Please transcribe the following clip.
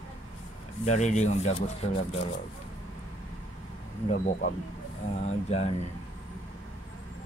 The reading of the Gospel of the Lord. The book of John.